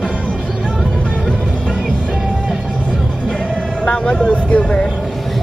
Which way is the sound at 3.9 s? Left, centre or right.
Left.